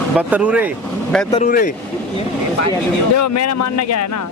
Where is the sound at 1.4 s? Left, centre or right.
Left.